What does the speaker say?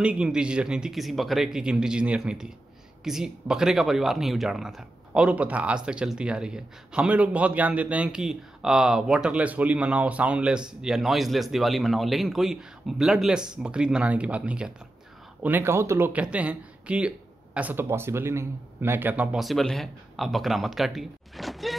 कीमती चीज़ रखनी थी, किसी बकरे की कीमती चीज़ नहीं रखनी थी, किसी बकरे का परिवार नहीं उजाड़ना था। और वो प्रथा आज तक चलती आ रही है। हमें लोग बहुत ज्ञान देते हैं कि वाटरलेस होली मनाओ, साउंडलेस या नॉइजलेस दिवाली मनाओ, लेकिन कोई ब्लडलेस बकरीद मनाने की बात नहीं कहता। उन्हें कहो तो लोग कहते हैं कि ऐसा तो पॉसिबल ही नहीं है। मैं कहता हूँ पॉसिबल है, आप बकरा मत काटिए।